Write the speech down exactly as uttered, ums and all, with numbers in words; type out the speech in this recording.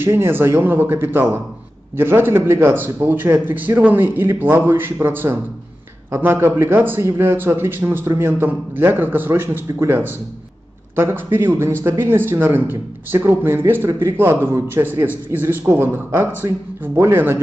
Заемного капитала. Держатель облигаций получает фиксированный или плавающий процент. Однако облигации являются отличным инструментом для краткосрочных спекуляций, так как в периоды нестабильности на рынке все крупные инвесторы перекладывают часть средств из рискованных акций в более надежные.